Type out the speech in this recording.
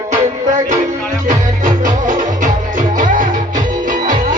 જિંદગી.